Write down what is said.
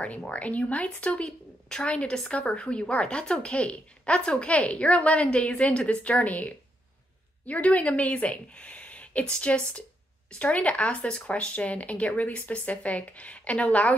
Anymore. And you might still be trying to discover who you are. That's okay. That's okay. You're 11 days into this journey. You're doing amazing. It's just starting to ask this question and get really specific and allow